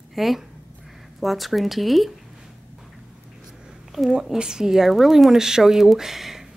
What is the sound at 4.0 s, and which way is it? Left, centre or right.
A woman's voice, centre.